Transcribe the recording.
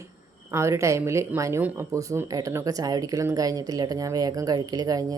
ആ ഒരു ടൈമിൽ മനുവും അപ്പൂസും ഏട്ടനൊക്കെ ചായ കുടിക്കലൊന്നും കഴിഞ്ഞിട്ടില്ല കേട്ടോ. ഞാൻ വേഗം കഴിക്കൽ കഴിഞ്ഞ്.